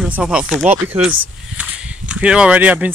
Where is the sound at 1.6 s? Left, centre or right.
Centre.